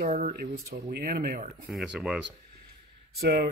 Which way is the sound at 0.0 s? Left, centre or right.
Right.